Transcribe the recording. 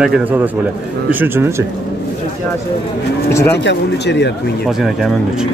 Aka savdosi bo'lyapti. Uchinchinichi? Ichidan kam 13 beryapti menga. Ozgina kam 13.